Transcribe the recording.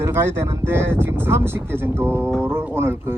들어가야 되는데 지금 30개 정도를 오늘 그